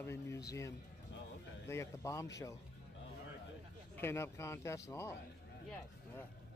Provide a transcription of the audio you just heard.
Museum. Oh, okay. They got the bomb show. Oh, all right. Pin-up contest and all. Yes. Yeah.